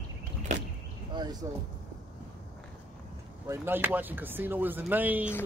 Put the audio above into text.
All right, so right now you're watching Casino is the Name.